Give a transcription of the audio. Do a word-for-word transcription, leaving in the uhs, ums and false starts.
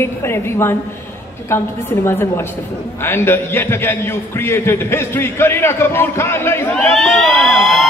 For everyone to come to the cinemas and watch the film. And uh, yet again, you've created history. Kareena Kapoor Khan, ladies and gentlemen.